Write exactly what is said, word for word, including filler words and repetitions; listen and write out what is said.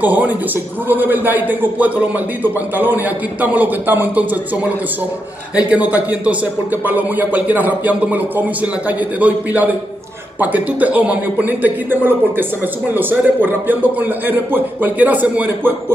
Cojones, yo soy crudo de verdad y tengo puestos los malditos pantalones. Aquí estamos lo que estamos, entonces somos lo que somos. El que no está aquí entonces porque palomo y a cualquiera rapeando me lo como, y si en la calle te doy pila de... Pa' que tú te omas, mi oponente quítemelo porque se me suben los R, pues rapeando con la R, pues cualquiera se muere, pues, pues.